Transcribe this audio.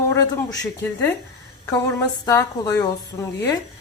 Doğradım bu şekilde. Kavurması daha kolay olsun diye.